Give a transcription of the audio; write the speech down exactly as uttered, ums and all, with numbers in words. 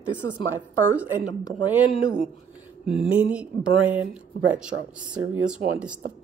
This is my first and the brand new mini brand retro. Series one. This is the